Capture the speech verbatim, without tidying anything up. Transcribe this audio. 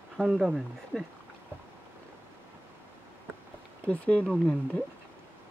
半田面ですね。手製の面で。